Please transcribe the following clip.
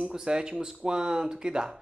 5 sétimos, quanto que dá?